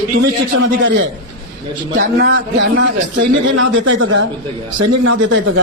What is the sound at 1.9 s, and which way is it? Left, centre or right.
A man's voice, right.